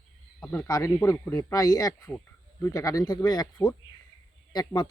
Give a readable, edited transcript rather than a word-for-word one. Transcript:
আপনার কারেন্ট পরে প্রায় 1 ফুট, দুইটা কারেন্ট থাকবে 1 ফুট একমাত্র।